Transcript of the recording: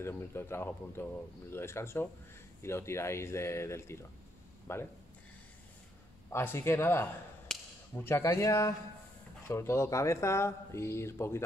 De un minuto de trabajo, un minuto de descanso, y lo tiráis del tirón, ¿vale? Así que nada, mucha caña, sobre todo cabeza, ir poquito.